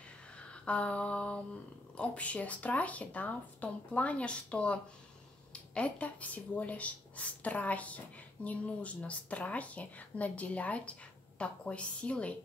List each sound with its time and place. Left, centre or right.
0.4 s speech: centre